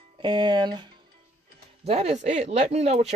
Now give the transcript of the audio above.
And that is it. Let me know what your